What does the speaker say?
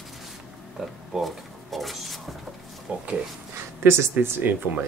That bolt also. Okay, this is this information.